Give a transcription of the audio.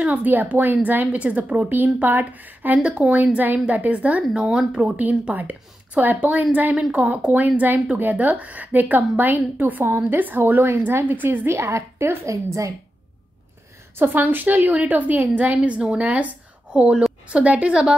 Of the apoenzyme, which is the protein part, and the coenzyme, that is the non-protein part. So apoenzyme and coenzyme together, they combine to form this holoenzyme, which is the active enzyme. So functional unit of the enzyme is known as holo. So that is about.